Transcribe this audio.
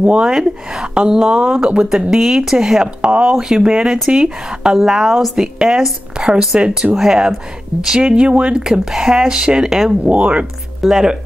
One, along with the need to help all humanity, allows the S person to have genuine compassion and warmth. Letter